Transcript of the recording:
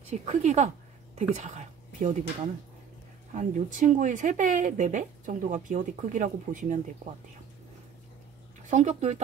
크기가 되게 작아요. 비어디보다는 한 요 친구의 3배, 4배 정도가 비어디 크기라고 보시면 될 것 같아요. 성격도 일단